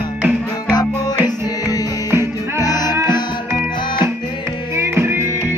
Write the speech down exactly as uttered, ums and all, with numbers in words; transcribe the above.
Juga puisi, juga kalung hati. Indri.